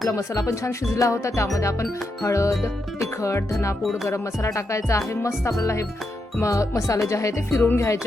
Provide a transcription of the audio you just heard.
आपला मसाला पण छान शिजला होता. त्यामध्ये आपण हळद, तिखट, धनापूड, गरम मसाला टाकायचा आहे. मस्त आपल्याला हे मसाले जे आहे ते फिरवून घ्यायचे.